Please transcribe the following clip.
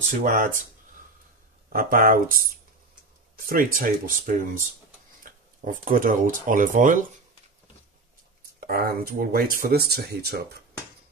To add about 3 tablespoons of good old olive oil, and we'll wait for this to heat up.